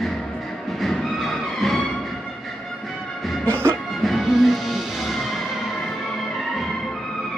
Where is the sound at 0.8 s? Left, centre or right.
Centre.